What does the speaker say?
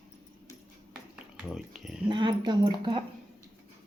Okay. நார்த்தங்குருக்கா.